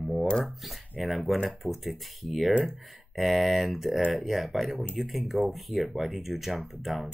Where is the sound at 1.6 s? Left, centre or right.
Centre.